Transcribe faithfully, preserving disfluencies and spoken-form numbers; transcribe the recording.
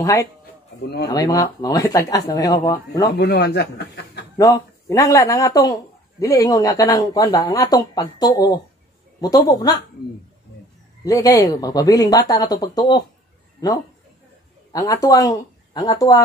Height. Abunuhan. Na may mga mga may tag-as na may mga no? Abunuhan sa. No? Kinahanglan ang atong dili ingon nga kanang kuan ba ang atong pagtuo mutubo na. Mm. Dili kay magpabiling bata ang atong pagtuo, no? Ang ato ang ang ato.